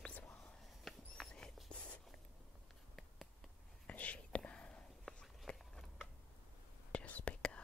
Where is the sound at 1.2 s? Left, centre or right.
Centre.